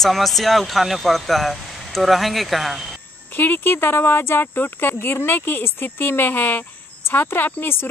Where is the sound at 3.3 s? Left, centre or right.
Left.